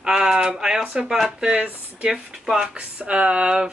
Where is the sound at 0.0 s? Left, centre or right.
Centre.